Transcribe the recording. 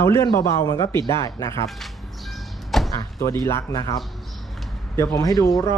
เราเลื่อนเบาๆมันก็ปิดได้นะครับ อ่ะตัว Deluxe นะครับ เดี๋ยวผมให้ดูรอบ